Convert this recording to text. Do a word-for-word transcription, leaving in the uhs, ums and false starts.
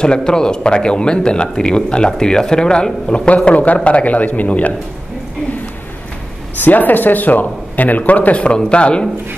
Electrodos para que aumenten la, acti- la actividad cerebral o los puedes colocar para que la disminuyan. Si haces eso en el córtex frontal,